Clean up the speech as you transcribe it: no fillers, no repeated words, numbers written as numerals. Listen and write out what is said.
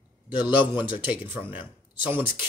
Their loved ones are taken from them. Someone's